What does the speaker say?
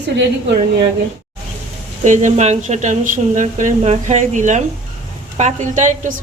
Ready করে নি আগে। তো এই যে মাংসটা আমি সুন্দর করে মাখাই দিলাম। পাতিলটা একটু।